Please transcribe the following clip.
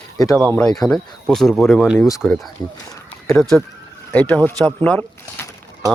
এটাও আমরা এখানে প্রচুর পরিমাণে ইউজ করে থাকি। এটা হচ্ছে আপনার।